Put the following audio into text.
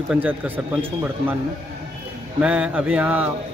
पंचायत का सरपंच हूँ वर्तमान में। मैं अभी यहाँ।